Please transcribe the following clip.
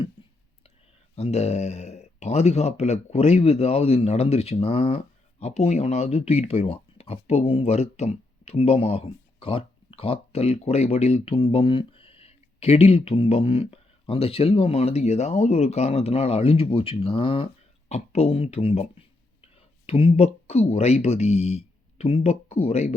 அந்த பாதுகாப்பில் குறைவு ஏதாவது நடந்துருச்சுன்னா அப்பவும் எவனாவது தூக்கிட்டு போயிடுவான். அப்பவும் வருத்தம் துன்பமாகும். காத்தல் குறைபடில் துன்பம், கெடில் துன்பம். அந்த செல்வமானது ஏதாவது ஒரு காரணத்தினால் அழிஞ்சு போச்சுன்னா அப்பவும் துன்பம். துன்பக்கு உறைபதி, துன்பக்கு உறைபதி.